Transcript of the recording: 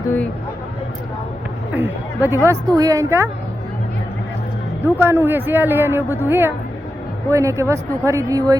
બધી વસ્તુ છે એમ કા દુકાનો છે, સેલ છે ને એવું બધું છે. કોઈને કે વસ્તુ ખરીદવી હોય.